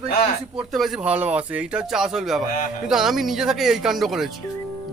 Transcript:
খুশি পড়তে বেশি ভালোবাসে, এইটা হচ্ছে আসল ব্যাপার। কিন্তু আমি নিজে থেকে এই কাণ্ড করেছি।